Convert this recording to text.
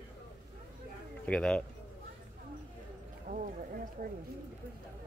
Look at that. Oh, isn't that pretty?